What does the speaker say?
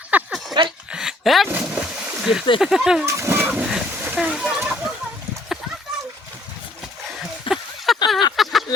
हट. गिरतंय.